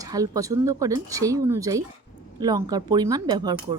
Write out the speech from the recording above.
ঝাল পছন্দ করেন সেই অনুযায়ী লঙ্কার পরিমাণ ব্যবহার করবেন।